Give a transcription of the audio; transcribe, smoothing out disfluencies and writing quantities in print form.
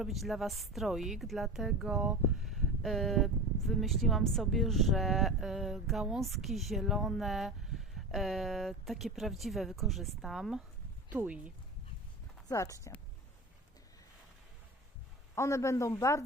Zrobić dla Was stroik, dlatego wymyśliłam sobie, że gałązki zielone, takie prawdziwe wykorzystam. Tui. Zobaczcie. One będą bardzo